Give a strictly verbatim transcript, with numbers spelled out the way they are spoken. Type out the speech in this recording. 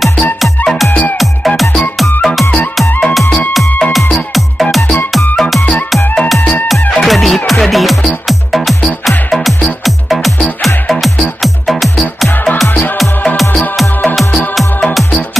Pradeep, Pradeep.